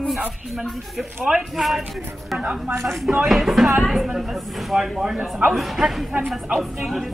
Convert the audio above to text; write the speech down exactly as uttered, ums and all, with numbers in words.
Auf die man sich gefreut hat, man auch mal was Neues hat, dass man was, was auspacken kann, was Aufregendes.